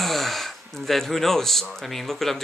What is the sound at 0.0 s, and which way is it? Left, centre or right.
Speech, centre.